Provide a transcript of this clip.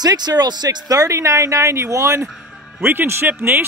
606-3991. We can ship nationwide.